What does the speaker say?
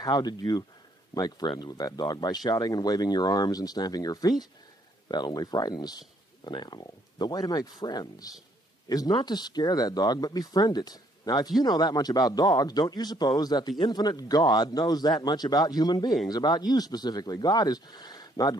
How did you make friends with that dog? By shouting and waving your arms and stamping your feet? That only frightens an animal. The way to make friends is not to scare that dog, but befriend it. Now, if you know that much about dogs, don't you suppose that the infinite God knows that much about human beings, about you specifically? God is not